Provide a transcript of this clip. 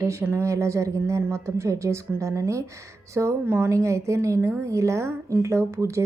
ఎలా జరిగింది అని మొత్తం షేర్ చేసుకుంటానని. సో మార్నింగ్ అయితే నేను ఇలా ఇంట్లో పూజ.